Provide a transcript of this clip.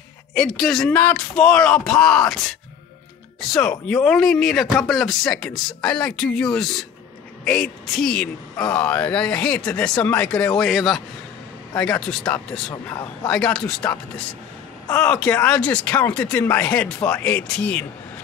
It does not fall apart. So, you only need a couple of seconds. I like to use 18. Oh, I hate this microwave. I got to stop this somehow. I got to stop this. Okay, I'll just count it in my head for 18.